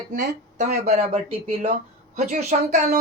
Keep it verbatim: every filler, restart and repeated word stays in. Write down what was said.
ને તમે બરાબર ટીપી લો. હજુ શંકા ન.